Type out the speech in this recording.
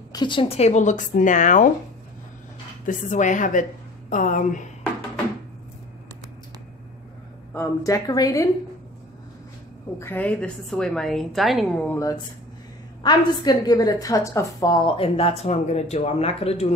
Kitchen table looks now. This is the way I have it decorated. Okay, this is the way my dining room looks. I'm just gonna give it a touch of fall, and that's what I'm gonna do. I'm not gonna do